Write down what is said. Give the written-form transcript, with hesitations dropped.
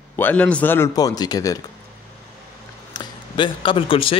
والا نستغلوا ال bounty كذلك. به، قبل كل شيء.